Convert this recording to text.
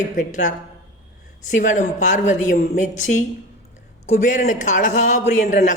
பெற்றார். சிவனும் பார்வதியும் மெச்சி குபேரனுக்கு அழகாபுரி என்ற